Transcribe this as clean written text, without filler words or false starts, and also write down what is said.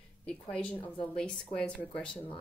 The equation of the least squares regression line.